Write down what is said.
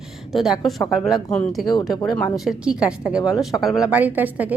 তো দেখো সকালবেলা ঘুম থেকে উঠে পড়ে মানুষের কী কাজ থাকে বলো? সকালবেলা বাড়ির কাজ থাকে।